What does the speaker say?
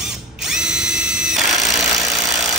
(no speech)